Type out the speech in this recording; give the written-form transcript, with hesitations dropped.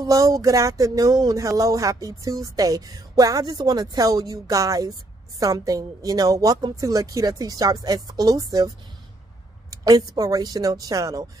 Hello, good afternoon. Hello, happy Tuesday. Well, I just want to tell you guys something. You know, welcome to Laketta T. Sharp's exclusive inspirational channel.